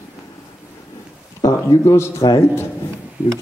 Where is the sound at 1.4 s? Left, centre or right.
Left.